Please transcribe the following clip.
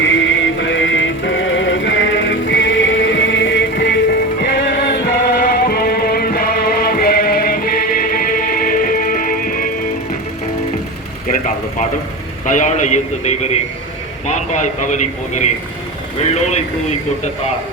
இரண்டாவது பாடல், தயாள இயேசு தெய்வரே மாண்பாய் பவனி போகிறேன், வெள்ளோலை தூவி கூட்டத்தார்.